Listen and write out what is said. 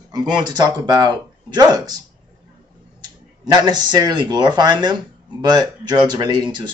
I'm going to talk about drugs. Not necessarily glorifying them, but drugs relating to